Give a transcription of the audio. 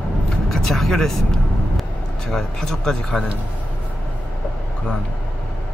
같이 하기로 했습니다. 제가 파주까지 가는 그런.